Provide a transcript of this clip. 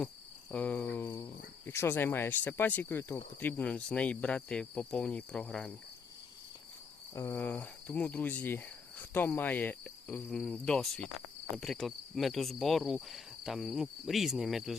Якщо займаєшся пасікою, то потрібно з неї брати по повній програмі. Тому, друзі, хто має досвід, наприклад, медозбору, там, ну, різний медозбор.